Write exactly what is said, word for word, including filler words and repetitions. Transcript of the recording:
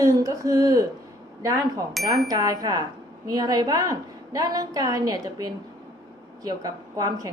หนึ่งก็คือ ด้านของร่างกายค่ะ มีอะไรบ้าง ด้านร่างกายเนี่ยจะเป็น เกี่ยวกับความแข็ง